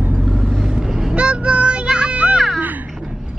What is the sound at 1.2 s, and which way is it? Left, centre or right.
Child singing, right.